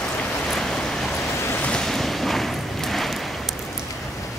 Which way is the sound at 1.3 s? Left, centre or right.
Left.